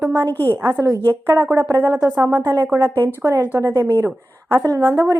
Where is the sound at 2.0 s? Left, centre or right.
Right.